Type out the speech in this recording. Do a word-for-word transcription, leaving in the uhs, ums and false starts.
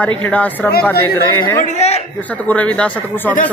हमारे खेड़ा आश्रम का देख रहे हैं जो सतगुरु रविदास सतगुरु स्वामी।